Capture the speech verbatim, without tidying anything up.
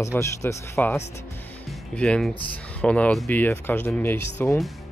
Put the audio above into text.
Nazwać, że to jest chwast, więc ona odbije w każdym miejscu.